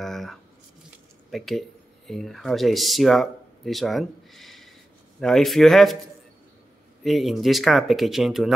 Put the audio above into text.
Packet in, how to say, seal up this one. Now if you have it in this kind of packaging, do